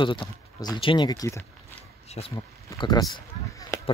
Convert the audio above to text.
Что-то там, развлечения какие-то. Сейчас мы как раз.